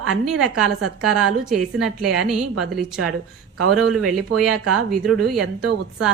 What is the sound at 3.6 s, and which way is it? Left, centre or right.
A woman's voice, right.